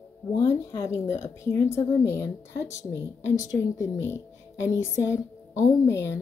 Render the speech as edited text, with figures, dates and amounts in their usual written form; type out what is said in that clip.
One having the appearance of a man touched me and strengthened me. And he said, O man